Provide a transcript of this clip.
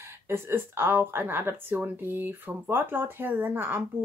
Es ist auch eine Adaption, die vom Wortlaut her sehr nah am Buch